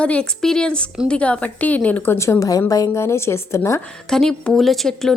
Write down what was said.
అది ఎక్స్పీరియన్స్ ఉంది కాబట్టి నేను కొంచెం భయం భయంగానే చేస్తున్నా. కానీ పూల చెట్లు.